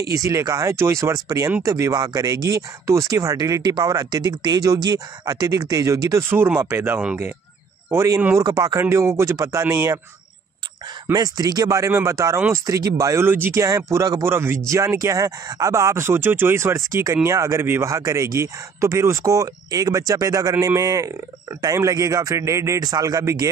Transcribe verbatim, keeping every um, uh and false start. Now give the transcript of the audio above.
इसीलिए कहा है चौबीस वर्ष पर्यंत विवाह करेगी तो उसकी फर्टिलिटी पावर अत्यधिक तेज होगी, अत्यधिक तेज होगी तो सूरमा पैदा होंगे। और इन मूर्ख पाखंडियों को कुछ पता नहीं है। मैं स्त्री के बारे में बता रहा हूँ, स्त्री की बायोलॉजी क्या है, पूरा का पूरा विज्ञान क्या है। अब आप सोचो चौबीस वर्ष की कन्या अगर विवाह करेगी तो फिर उसको एक बच्चा पैदा करने में टाइम लगेगा, फिर डेढ़ डेढ़ साल का भी गैप।